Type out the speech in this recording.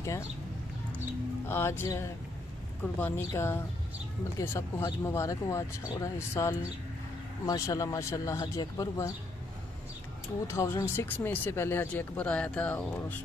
है। आज कुर्बानी का, बल्कि सबको हज मुबारक हो आज। और इस साल माशाल्लाह माशाल्लाह हज अकबर हुआ। 2006 में इससे पहले हज अकबर आया था और।